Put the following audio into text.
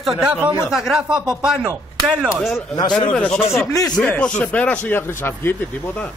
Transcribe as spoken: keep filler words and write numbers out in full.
Στον τάφο μου θα γράφω από πάνω. Τέλος. Περίμενε, Σώτο. Ξυπνήστε. Μήπως σε πέρασε για Χρυσαυγίτη, τίποτα;